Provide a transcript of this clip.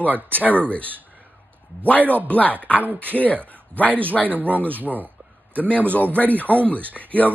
Are terrorists. White or black, I don't care. Right is right and wrong is wrong. The man was already homeless. He already